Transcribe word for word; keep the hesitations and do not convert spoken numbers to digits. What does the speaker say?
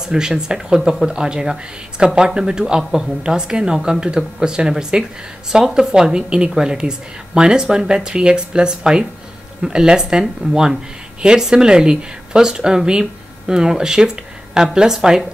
Solution set खुद ब खुद आ जाएगा। इसका part number two आपका home task है। Now come to the question number six, solve the following inequalities. Minus one by three x plus five less than one. Here similarly first uh, we um, shift uh, plus five.